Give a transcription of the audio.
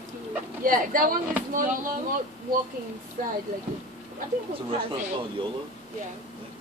Yeah, that one is more walking inside. Like I think It's a restaurant called Yolo? Yeah.